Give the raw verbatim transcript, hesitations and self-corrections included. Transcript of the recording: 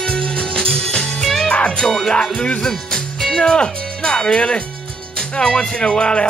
I don't like losing. No, not really. Now, once in a while I